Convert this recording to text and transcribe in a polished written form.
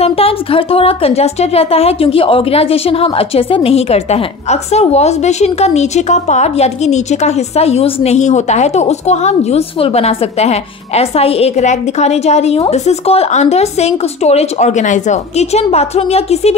Sometimes घर थोड़ा congested रहता है क्योंकि ऑर्गेनाइजेशन हम अच्छे से नहीं करते हैं। अक्सर वॉश बेसिन का नीचे का पार्ट यानी कि नीचे का हिस्सा यूज नहीं होता है, तो उसको हम यूजफुल बना सकते हैं। ऐसा ही एक रैक दिखाने जा रही हूँ। This is called under sink storage organizer. Kitchen, bathroom या किसी भी